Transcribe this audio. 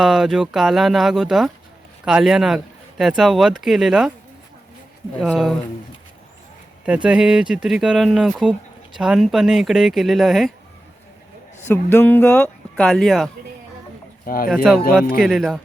जो काला नाग होता, कालिया नाग, त्याचा वध केलेला. त्याचं हे चित्रीकरण खूप छानपणे इकडे केलेलं आहे. सुबदुंग कालिया त्याचा वध केलेला.